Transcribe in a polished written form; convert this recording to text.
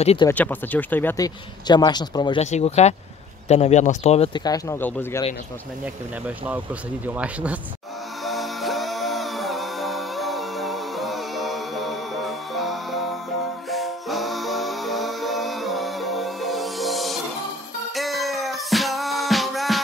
Statyti va čia pastačiau šitoj vietoj, čia mašinos pravažiuos, jeigu ką. Ten viena stovi, tai ką žinau, gal bus gerai, nes nors niekaip nebežinojau, kur statyti jau mašinas.